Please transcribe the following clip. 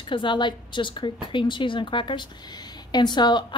Because I like just cream cheese and crackers. And so